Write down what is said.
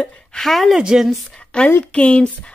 Halogens, alkanes,